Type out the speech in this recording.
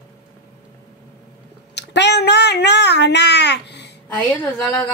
Pero no, no, no. Ahí es donde está la.